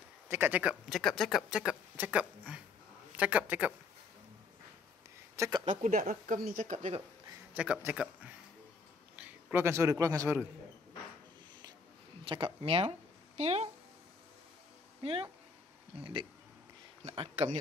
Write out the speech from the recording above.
Cakap, cakap, cakap, cakap, cakap, cakap. Cakap, cakap. Cakap, aku dah rakam ni, cakap, cakap. Cakap, cakap. Keluarkan suara, keluarkan suara. Cakap miau, miau. Miau. Dek. Nak rakam ni.